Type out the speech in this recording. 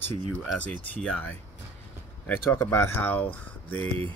To you as a TI. I talk about how they